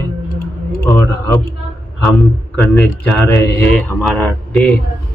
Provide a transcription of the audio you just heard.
और अब हम करने जा रहे हैं हमारा डे।